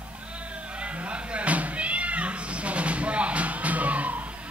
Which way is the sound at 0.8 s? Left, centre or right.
Right.